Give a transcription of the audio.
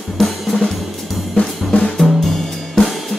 (no speech)